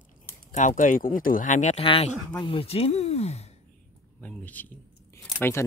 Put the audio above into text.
Cao cây cũng từ 2m2. Vành 19. Vành 19. Vành thân.